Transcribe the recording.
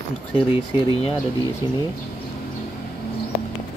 Untuk seri-serinya ada di sini.